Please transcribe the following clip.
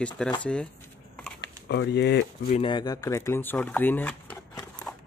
इस तरह से है। और ये विनायका crackling short green है।